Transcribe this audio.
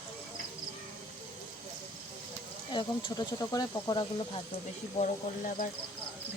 এরকম ছোট ছোট করে পকোড়াগুলো ভাজবো, বেশি বড় করলে আবার।